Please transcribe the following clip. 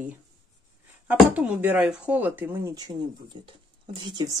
А потом убираю в холод, ему ничего не будет. Вот видите,